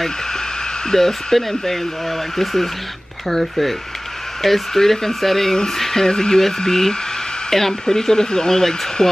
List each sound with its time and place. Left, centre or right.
0.9 s speech: centre
5.8 s a sound: centre
6.0 s speech: left